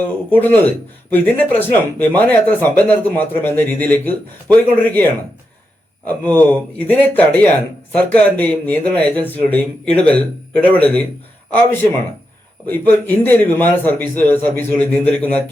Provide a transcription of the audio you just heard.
കൂട്ടുന്നത്. അപ്പോൾ ഇതിന്റെ പ്രശ്നം വിമാനയാത്ര സമ്പന്നർക്ക് മാത്രമെന്ന രീതിയിലേക്ക് പോയിക്കൊണ്ടിരിക്കുകയാണ്. അപ്പോൾ ഇതിനെ തടയാൻ സർക്കാരിന്റെയും നിയന്ത്രണ ഏജൻസികളുടെയും ഇടപെടൽ ആവശ്യമാണ്. ഇപ്പോൾ ഇന്ത്യയിൽ വിമാന സർവീസുകൾ നിയന്ത്രിക്കുന്ന